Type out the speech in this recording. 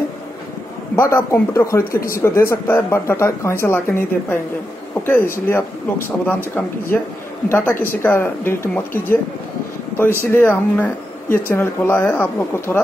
But आप computer खरीद के किसी को दे सकता है, बट डाटा कहीं से लाके नहीं दे पाएंगे। ओके, इसलिए आप लोग सावधान से काम कीजिए, डाटा किसी का डिलीट मत कीजिए। तो इसीलिए हमने ये चैनल खोला है, आप लोग को थोड़ा।